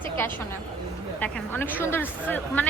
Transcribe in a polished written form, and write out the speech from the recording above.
ক্যাশনে দেখেন অনেক সুন্দর, মানে।